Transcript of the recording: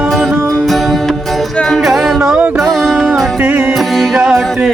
গেল ঘাটে ঘাটে।